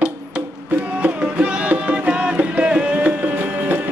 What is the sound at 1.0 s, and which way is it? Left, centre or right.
Music, right.